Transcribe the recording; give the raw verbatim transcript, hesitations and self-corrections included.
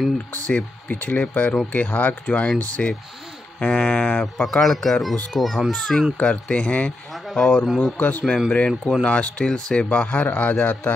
से पिछले पैरों के हाक जॉइंट से पकड़कर उसको हम स्विंग करते हैं और म्यूकस मेम्ब्रेन को नास्ट्रिल से बाहर आ जाता।